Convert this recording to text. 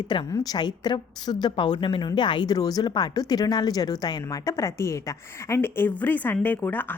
చైత్ర శుద్ధ పౌర్ణమి నుండి 5 రోజుల పాటు తిరునాళ్ళు జరుగుతాయన్నమాట ప్రతి ఏటా. And every Sunday కూడా.